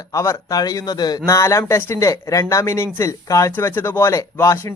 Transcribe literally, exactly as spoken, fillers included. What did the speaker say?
അവർ തഴയുന്നത്. നാലാം ടെസ്റ്റിന്റെ രണ്ടാം ഇന്നിംഗ്സിൽ കാഴ്ചവെച്ചതുപോലെ വാഷിംഗ്ടൺ.